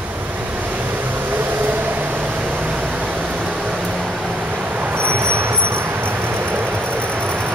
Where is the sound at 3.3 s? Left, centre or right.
Centre.